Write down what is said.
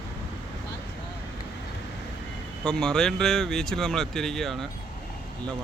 ഇപ്പം marine drive ബീച്ചിൽ നമ്മൾ എത്തിയിരിക്കുകയാണ്. നല്ല.